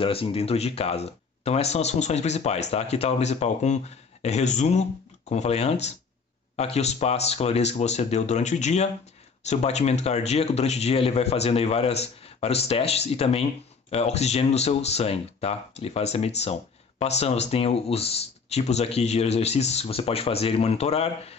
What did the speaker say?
Assim, dentro de casa. Então essas são as funções principais, tá? Aqui está o principal com resumo, como eu falei antes. Aqui os passos, calorias que você deu durante o dia. Seu batimento cardíaco durante o dia, ele vai fazendo aí vários testes e também oxigênio no seu sangue, tá? Ele faz essa medição. Passando, você tem os tipos aqui de exercícios que você pode fazer e monitorar.